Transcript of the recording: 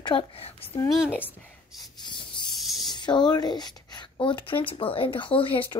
Trump was the meanest, sorest old principal in the whole history.